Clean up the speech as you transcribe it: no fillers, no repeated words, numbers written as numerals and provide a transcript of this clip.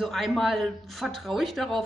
Also einmal vertraue ich darauf,